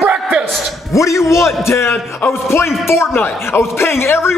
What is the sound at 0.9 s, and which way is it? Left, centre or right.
A man's voice, left.